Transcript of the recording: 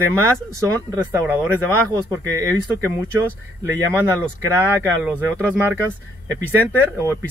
Demás son restauradores de bajos, porque he visto que muchos le llaman a los crack, a los de otras marcas, Epicenter o